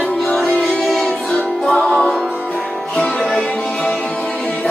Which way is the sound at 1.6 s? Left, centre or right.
Centre.